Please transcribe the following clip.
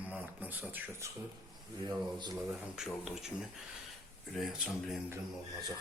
Manatdan satışa çıxıb. Real alıcılara həmişə olduğu kimi ürək açan bir endirim olunacaq.